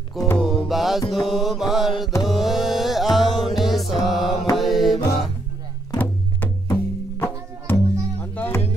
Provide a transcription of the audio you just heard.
को बाँच्दो मर्दो आउने समयमा।